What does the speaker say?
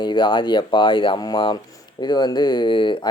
இது ஆதி அப்பா, இது அம்மா, இது வந்து.